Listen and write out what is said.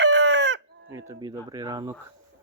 І тобі добрий ранок.